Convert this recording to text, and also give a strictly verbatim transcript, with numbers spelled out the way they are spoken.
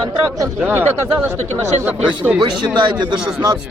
Контрактом и доказала, что Тимошенко То есть вы считаете, до шестнадцатого.